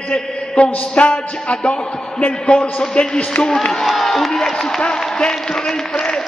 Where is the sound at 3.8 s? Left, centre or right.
Centre; by 6.0 s left.